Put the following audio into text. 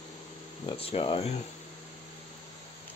That sky.